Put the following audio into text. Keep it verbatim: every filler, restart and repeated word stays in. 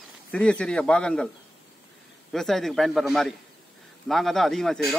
சிறிய சிறிய பாகங்கள் விவசாயத்துக்கு பயன்படுற மாதிரி நாங்கள் தான் அதிகமாக செய்கிறோம்.